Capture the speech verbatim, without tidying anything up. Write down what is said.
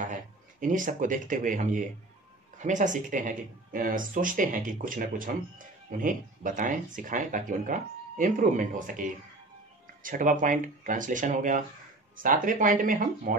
है। इन्हीं सबको देखते हुए हम ये हमेशा सीखते हैं कि आ, सोचते हैं कि कुछ ना कुछ हम उन्हें बताएं, सिखाएं, ताकि उनका इम्प्रूवमेंट हो सके। छठवां पॉइंट ट्रांसलेशन हो गया। सातवें पॉइंट में हम।